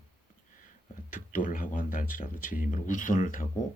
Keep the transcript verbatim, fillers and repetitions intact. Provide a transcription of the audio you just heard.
득도를 하고 한다 할지라도 제 힘으로 우주선을 타고.